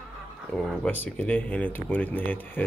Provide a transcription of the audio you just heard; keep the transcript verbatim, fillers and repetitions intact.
وبس كده، هنا تكون نهاية.